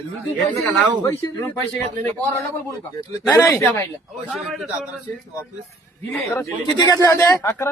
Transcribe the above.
घेतले का लावू? तिकडून पैसे घेतले नाही? नाही. पैसे घेतले 1100 ऑफिस. किती घेतले होते?